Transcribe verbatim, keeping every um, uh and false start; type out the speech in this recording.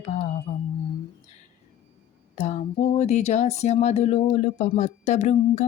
భావం. దాంబోధిజాస్య మధులోలుపమత్తభృంగ.